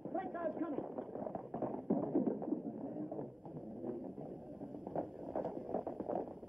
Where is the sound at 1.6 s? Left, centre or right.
Centre.